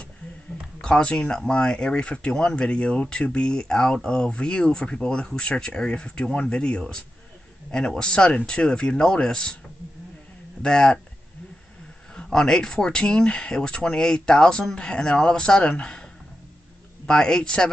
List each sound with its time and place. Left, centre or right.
0.7 s speech: centre
10.6 s speech: centre
12.2 s speech: centre